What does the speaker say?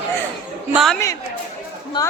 મામી.